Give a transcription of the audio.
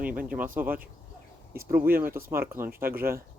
Będzie masować i spróbujemy to smarknąć, także.